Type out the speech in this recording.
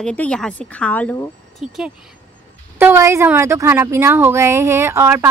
तो यहाँ से खा लो, ठीक है। तो गाइस हमारा तो खाना पीना हो गए है और।